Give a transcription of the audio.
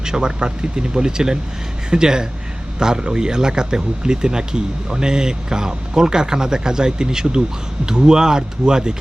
লোকসভার প্রার্থী, তিনি বলেছিলেন যে তার ওই এলাকাতে হুগলিতে নাকি অনেক কলকারখানা দেখা যায়, তিনি শুধু ধোঁয়া আর ধোঁয়া দেখে।